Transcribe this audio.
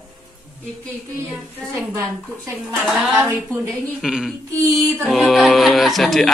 Iki sing bantu, sing masak karo ibu ndek iki. Iki ternyata. Oh, jadi.